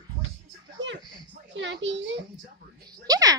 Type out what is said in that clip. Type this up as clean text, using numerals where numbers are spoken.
Yeah. Can I be in it? Yeah.